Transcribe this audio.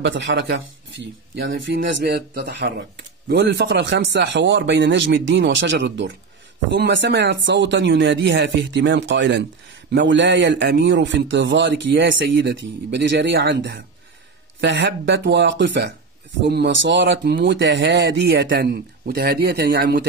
الحركة فيه، يعني في ناس بقت تتحرك. بيقول الفقرة الخامسة: حوار بين نجم الدين وشجر الدر. ثم سمعت صوتا يناديها في اهتمام قائلا: مولاي الأمير في انتظارك يا سيدتي. يبقى دي جارية عندها. فهبت واقفة ثم صارت متهادية، متهادية يعني.